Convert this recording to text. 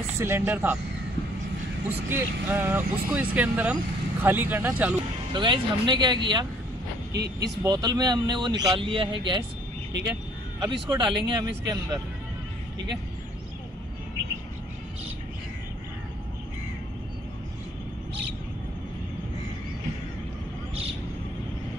Cylinder था उसको इसके अंदर हम खाली करना चालू। तो गाइज हमने क्या किया कि इस बोतल में हमने वो निकाल लिया है गैस, ठीक है। अब इसको डालेंगे हम इसके अंदर, ठीक है।